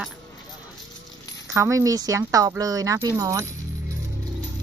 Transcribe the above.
เขาไม่มีเสียงตอบเลยนะพี่มด